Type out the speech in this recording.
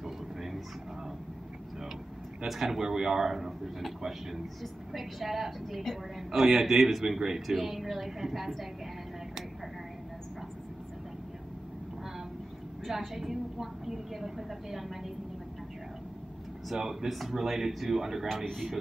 Scope of things. So that's kind of where we are. I don't know if there's any questions. Just quick shout out to Dave Gordon. Oh yeah, Dave has been great too. Being really fantastic and a great partner in those processes, so thank you. Josh, I do want you to give a quick update on Monday's meeting with Metro. So this is related to undergrounding Pico.